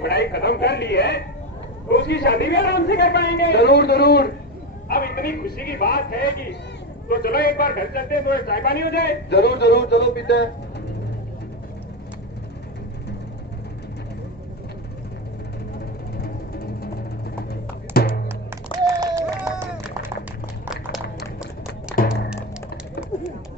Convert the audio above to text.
पढ़ाई खत्म कर ली है तो उसकी शादी भी आराम से कर पाएंगे। जरूर जरूर। अब इतनी खुशी की बात है कि तो चलो एक बार घर चलते हैं, थोड़ा चाय पानी हो जाए। जरूर जरूर, चलो पीते हैं।